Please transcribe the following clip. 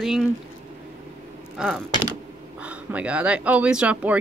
Oh my god, I always drop